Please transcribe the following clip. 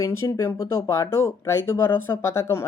Pension పెంపుతో పాటు రైతు భరోసా పథకం.